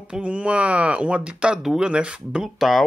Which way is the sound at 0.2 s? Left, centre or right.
Right.